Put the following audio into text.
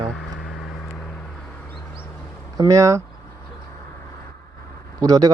현미야, 우리 어디